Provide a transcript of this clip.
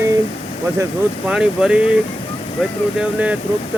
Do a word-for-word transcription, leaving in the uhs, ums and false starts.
પછી શુદ્ધ પાણી ભરી પિતૃદેવને તૃપ્ત.